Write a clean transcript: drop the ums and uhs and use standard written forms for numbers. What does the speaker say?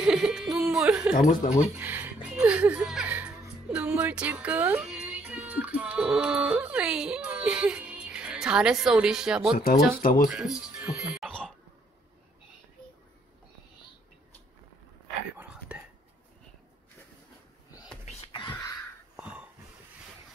눈물. 다 먹었어, 다 먹었어. 눈물 찔끔. 잘했어, 우리 시아. 멋져. 다 먹었어, 다 먹었어. 할비 보러 간대.